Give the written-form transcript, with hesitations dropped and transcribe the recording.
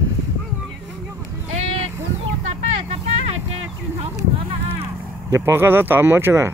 Niam pog, koj tab tom mus tsi na?